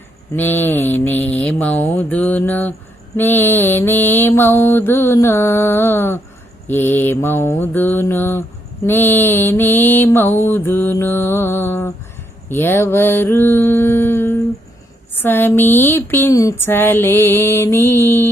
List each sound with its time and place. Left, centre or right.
0.3 s mantra: centre